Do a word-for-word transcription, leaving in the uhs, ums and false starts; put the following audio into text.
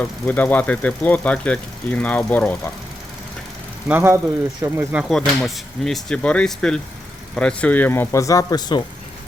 Видавати тепло, так як і на оборотах. Нагадую, що ми знаходимося в місті Бориспіль, працюємо по запису.